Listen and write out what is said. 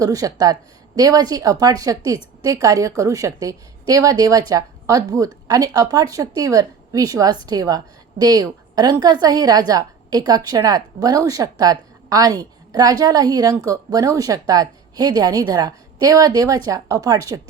करू शकतात. देवाची अफाट शक्तीच ते कार्य करू शकते. तेव्हा देवाच्या अद्भुत आणि अफाट शक्तीवर विश्वास ठेवा. देव रंकाचाही राजा एका क्षणात बनवू शकतात आणि राजालाही रंक बनवू शकतात, हे ध्यानी धरा. तेव्हा देवाच्या अफाट शक्ती.